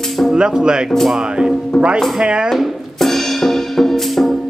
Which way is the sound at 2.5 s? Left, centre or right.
Centre.